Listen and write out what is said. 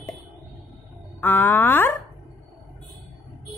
R.